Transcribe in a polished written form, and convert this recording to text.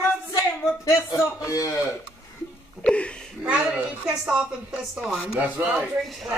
I'm saying we're pissed off. Yeah. Rather be pissed off than pissed on. That's right. I'll drink to that.